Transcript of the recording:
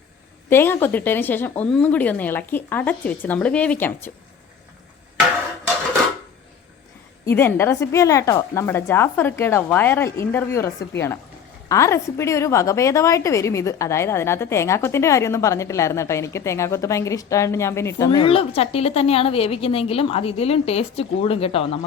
തേങ്ങാക്കൊത്തിട്ടതിന് ശേഷം ഒന്നും കൂടി ഒന്ന് ഇളക്കി അടച്ച് വെച്ച് നമ്മൾ വേവിക്കാൻ വെച്ചു. ഇതെന്റെ റെസിപ്പിയല്ല കേട്ടോ, നമ്മുടെ ജാഫർക്കയുടെ വൈറൽ ഇന്റർവ്യൂ റെസിപ്പിയാണ്. ആ റെസിപ്പിയുടെ ഒരു വകഭേദമായിട്ട് വരും ഇത്. അതായത് അതിനകത്ത് തേങ്ങാക്കൊത്തിന്റെ കാര്യമൊന്നും പറഞ്ഞിട്ടില്ലായിരുന്നു കേട്ടോ. എനിക്ക് തേങ്ങാക്കൊത്ത് ഭയങ്കര ഇഷ്ടമാണ്, ഞാൻ പിന്നെ ഇട്ടതേ. ഫുള്ള് ചട്ടിയിൽ തന്നെയാണ് വേവിക്കുന്നതെങ്കിലും അത് ഇതിലും ടേസ്റ്റ് കൂടും കേട്ടോ.